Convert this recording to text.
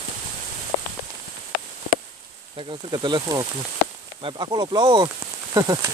Stai că îmi strică telefonul acum. Mai acolo plouă?